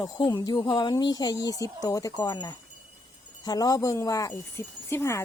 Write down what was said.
คุ้มอยู่เพราะว่ามันมีแค่20โตแต่ก่อนน่ะ ถ้ารอเบิ่งว่าอีก10 15